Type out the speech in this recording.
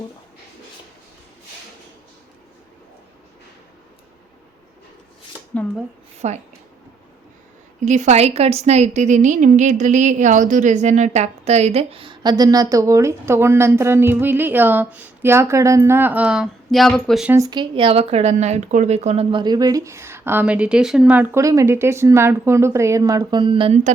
Number 5. ಇಲ್ಲಿ 5 ಕಾರ್ಡ್ಸ್ನ ಇಟ್ಟಿದ್ದೀನಿ. ನಿಮಗೆ ಇದರಲ್ಲಿ ಯಾವುದು ರೆಸನೇಟ್ ಆಗ್ತಾ ಇದೆ ಅದನ್ನು ತಗೊಳ್ಳಿ. ತೊಗೊಂಡ ನಂತರ ನೀವು ಇಲ್ಲಿ ಯಾವ ಕಾರ್ಡನ್ನು, ಯಾವ ಕ್ವೆಶನ್ಸ್ಗೆ ಯಾವ ಕಾರ್ಡನ್ನು ಇಟ್ಕೊಳ್ಬೇಕು ಅನ್ನೋದು ಮರಿಬೇಡಿ. ಮೆಡಿಟೇಷನ್ ಮಾಡ್ಕೊಳ್ಳಿ. ಮೆಡಿಟೇಷನ್ ಮಾಡಿಕೊಂಡು ಪ್ರೇಯರ್ ಮಾಡಿಕೊಂಡು ನಂತರ.